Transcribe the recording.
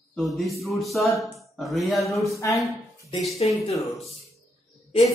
So these roots are real roots and distinct roots. If